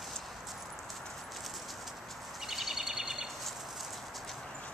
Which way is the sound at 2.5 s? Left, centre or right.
Centre.